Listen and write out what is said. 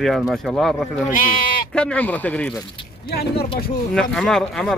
ريال ما شاء الله الرحلة مجدية. كم عمره تقريبا؟ يعني من 4 شهور. اعمار.